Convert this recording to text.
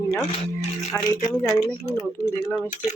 নিলাম। আর এটা আমি জানি না কি নতুন দেখলাম এসছে।